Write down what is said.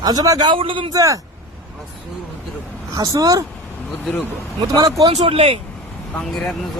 आजोबा, गाव उठलं तुमचं? हसूर बुद्रुक. हसूर. बुद्रुक. मग तुम्हाला कोण सोडलंय? कांगिऱ्यातनं.